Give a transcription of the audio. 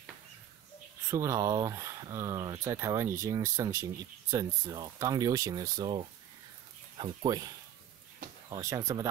树葡萄，在台湾已经盛行一阵子哦。刚流行的时候很贵，哦，像这么大。